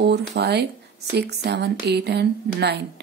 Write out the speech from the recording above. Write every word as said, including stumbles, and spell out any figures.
Four, five, six, seven, eight and nine.